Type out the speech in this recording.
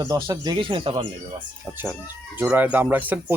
দর্শক দেখে শুনে তারপর নেবে বাস। আচ্ছা, জোড়ায় দাম রাখছেন।